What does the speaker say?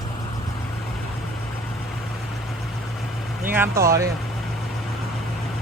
มีงานต่อดิ